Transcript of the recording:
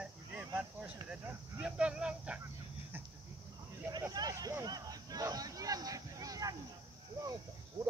You did bad for you, that John? We have done long time. We have finish long. Long time. Long time.